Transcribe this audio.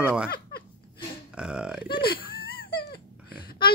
ລາວວ່າ.